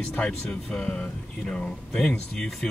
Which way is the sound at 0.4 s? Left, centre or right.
Centre.